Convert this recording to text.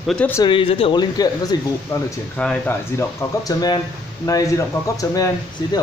Nối tiếp series giới thiệu linh kiện các dịch vụ đang được triển khai tại di động cao cấp.vn. Nay di động cao cấp.vn giới thiệu.